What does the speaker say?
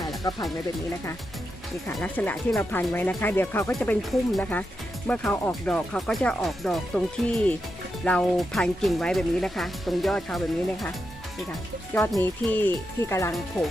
แล้วก็พันไว้แบบนี้นะคะ นี่ค่ะ ลักษณะที่เราพันไว้นะคะ เดี๋ยวเขาก็จะเป็นพุ่มนะคะ เมื่อเขาออกดอกเขาก็จะออกดอกตรงที่เราพันกิ่งไว้แบบนี้นะคะ ตรงยอดเขาแบบนี้นะคะนี่ค่ะ ยอดนี้ที่กำลังโผล่